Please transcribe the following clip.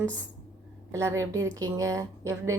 எல்லோரும் எப்படி இருக்கீங்க? எவ்ரிடே.